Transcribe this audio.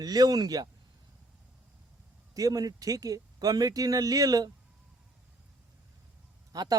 लिहून घ्या. ते म्हणे ठीक आहे. कमिटीनं लिहिलं. आता.